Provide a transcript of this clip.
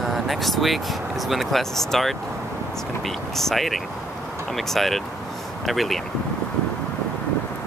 Next week is when the classes start. It's gonna be exciting. I'm excited. I really am.